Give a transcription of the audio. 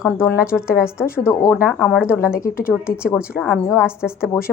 এখন দোলনা চড়তে ব্যস্ত, শুধু ও না, আমারও দোলনা দেখে একটু চড়তে ইচ্ছে করছিল, আমিও আস্তে আস্তে বসে।